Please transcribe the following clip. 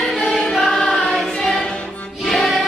Bywajcie.